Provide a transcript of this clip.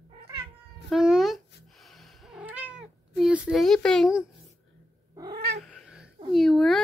Huh? Are you sleeping? You were.